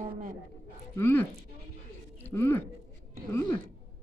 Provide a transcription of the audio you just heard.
Mama. Mama. Mama.